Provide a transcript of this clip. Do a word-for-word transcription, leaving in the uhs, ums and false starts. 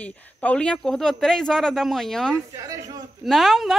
Paulinho acordou três horas da manhã. Não, não.